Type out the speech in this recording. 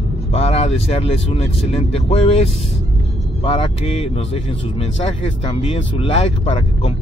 Para desearles un excelente jueves, para que nos dejen sus mensajes, también su like, para que compartan.